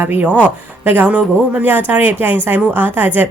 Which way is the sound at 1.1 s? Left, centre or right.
Right.